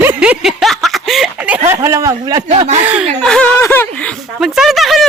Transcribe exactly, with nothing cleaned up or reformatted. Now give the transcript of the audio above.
Hindi wala mag-vlog. Magsalita ka na.